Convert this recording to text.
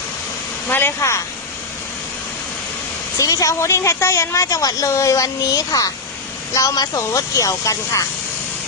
มาเลยค่ะ ศรีวิชาโฮลดิ้งแทรกเตอร์ยันมาจังหวัดเลยวันนี้ค่ะ เรามาส่งรถเกี่ยวกันค่ะ